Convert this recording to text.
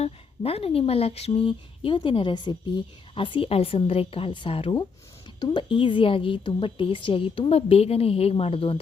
ನಾನು ನಿಮ್ಮ ಲಕ್ಷ್ಮಿ. ಇವತ್ತಿನ ರೆಸಿಪಿ ಹಸಿ ಅಲಸಂದೆ ಕಾಳು ಸಾರು. ತುಂಬ ಈಸಿಯಾಗಿ, ತುಂಬ ಟೇಸ್ಟಿಯಾಗಿ, ತುಂಬ ಬೇಗನೆ ಹೇಗೆ ಮಾಡೋದು ಅಂತ.